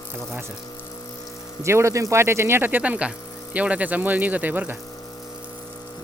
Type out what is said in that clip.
हे बघा असं जेवढं तुम्ही पाट्याच्या नेटात येता का तेवढा त्याचा मळ निघत आहे बरं का.